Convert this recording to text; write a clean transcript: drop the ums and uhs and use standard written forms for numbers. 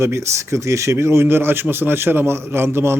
Bir sıkıntı yaşayabilir. Oyunları açmasını açar ama randıman.